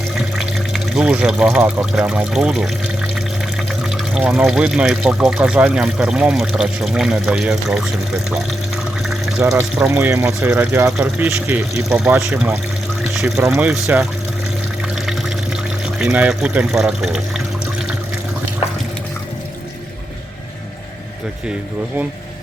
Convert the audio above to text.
Дуже багато прямо бруду. Воно видно і по показанням термометра, чому не дає зовсім тепла. Зараз промиємо цей радіатор пічки і побачимо, чи промився і на яку температуру. Такий двигун.